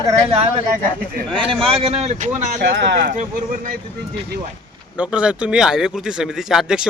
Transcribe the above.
राहिले, आम्ही काय करायचं? नाही, माग नाही, कोण आले तर त्यांच्या बरोबर, नाही तर त्यांच्या शिवाय. डॉक्टर साहेब, तुम्ही हायवे कृती समितीचे अध्यक्ष.